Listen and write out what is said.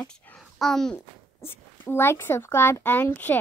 Like, subscribe, and share.